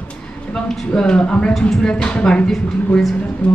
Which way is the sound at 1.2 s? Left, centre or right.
Left.